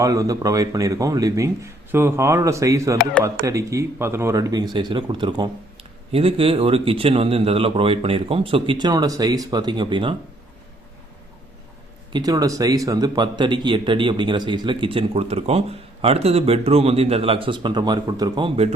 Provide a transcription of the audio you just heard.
Hall வந்து provide பண்ணியிருக்கோம், living. So ஹாலோட சைஸ் வந்து 10 அடிக்கு 11 அடி சைஸில் கொடுத்துருக்கோம். இதுக்கு ஒரு கிச்சன் வந்து இந்த இதில் ப்ரொவைட் பண்ணியிருக்கோம். ஸோ கிச்சனோட சைஸ் பார்த்திங்க அப்படின்னா, கிச்சனோட சைஸ் வந்து 10 அடிக்கு 8 அடி அப்படிங்கிற சைஸில் கிச்சன் கொடுத்துருக்கோம். அடுத்தது பெட்ரூம் வந்து இந்த இடத்துல அக்சஸ் பண்ணுற மாதிரி கொடுத்துருக்கோம்.